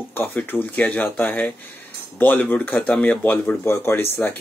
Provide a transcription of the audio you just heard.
काफ़ी ट्रोल किया जाता है, बॉलीवुड ख़त्म या बॉलीवुड बॉयकॉट, इस तरह की।